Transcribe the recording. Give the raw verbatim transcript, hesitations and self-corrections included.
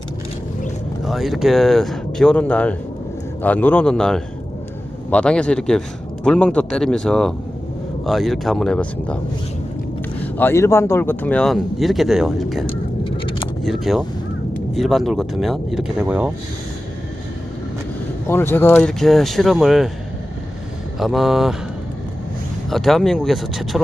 아, 이렇게 비 오는 날, 아, 눈 오는 날 마당에서 이렇게 불멍도 때리면서 아, 이렇게 한번 해봤습니다. 아, 일반 돌 같으면 이렇게 돼요. 이렇게. 이렇게요. 일반 돌 같으면 이렇게 되고요. 오늘 제가 이렇게 실험을 아마 대한민국에서 최초로.